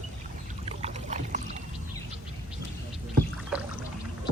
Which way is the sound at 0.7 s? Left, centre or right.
Centre.